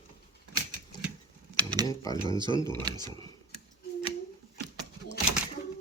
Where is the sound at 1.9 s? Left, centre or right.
Centre.